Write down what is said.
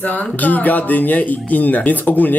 Giga, dynie i inne. Więc ogólnie